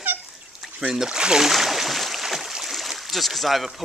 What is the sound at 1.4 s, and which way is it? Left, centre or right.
Boat, centre.